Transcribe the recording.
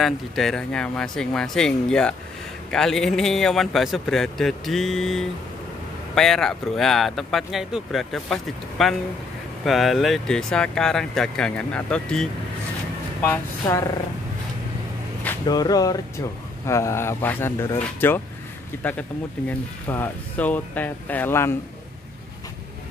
Di daerahnya masing-masing ya. Kali ini Oman Bakso berada di Perak, bro. Ya, tepatnya itu berada pas di depan Balai Desa Karangdagangan atau di Pasar Ndororejo. Nah, Pasar Ndororejo kita ketemu dengan bakso tetelan.